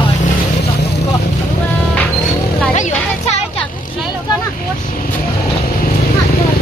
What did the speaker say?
Là nó vừa sai chẳng chỉ có nó.